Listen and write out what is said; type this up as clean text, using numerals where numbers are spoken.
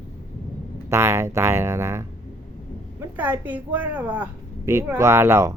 ตายแล้วนะ มันตายปีกว่าแล้ววะ ปีกว่าแล้ว